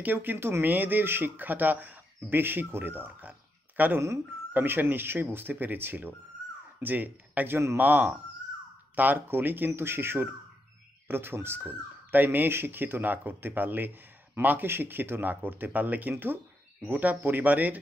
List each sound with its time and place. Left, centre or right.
0.0 s speech: right